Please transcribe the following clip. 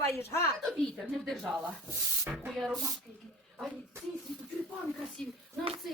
Га? То вітер не вдержала. Ой, а ромашки які. А ці тюльпани красиві. Знаєш, це.